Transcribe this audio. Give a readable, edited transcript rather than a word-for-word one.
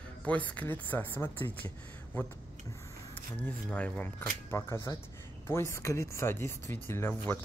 Поиск лица, смотрите. Вот, не знаю вам, как показать. Поиск лица, действительно, вот.